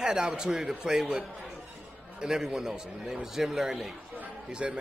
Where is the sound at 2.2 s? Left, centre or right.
Centre.